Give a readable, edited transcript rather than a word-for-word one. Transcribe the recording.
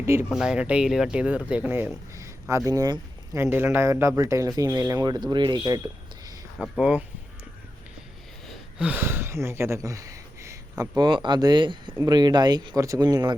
ഇരിപ്പുണ്ട്. അതിന്റെ tail cut ചെയ്ത് നിർത്തിയേക്കണായിരുന്നു. അതിനെ എന്റെ കയ്യിലുണ്ടായ ഒരു ഡബിൾ ടെയിൽ ഫീമെയിലിനെ കൂടെ എടുത്ത് ബ്രീഡേക്കായിട്ട്. അപ്പോൾ അതൊക്കെ അപ്പോൾ അത് ബ്രീഡായി കുറച്ച് കുഞ്ഞുങ്ങളൊക്കെ.